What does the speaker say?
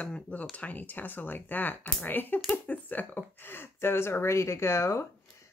Little tiny tassel like that, all right? So those are ready to go.